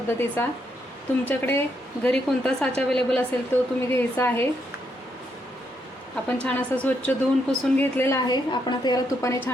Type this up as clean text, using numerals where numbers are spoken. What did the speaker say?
पद्धतीचा. तुमच्याकडे घरी कोणता साचा अवेलेबल असेल तो तुम्ही घ्यायचा आहे. आपण छान असं स्वच्छ धुवून पुसून घेतलेला आहे. आपण आता याला तुपाने छान.